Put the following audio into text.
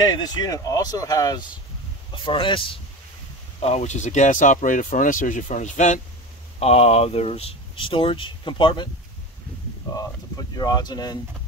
Okay, this unit also has a furnace, which is a gas operated furnace. There's your furnace vent. There's storage compartment to put your odds and ends.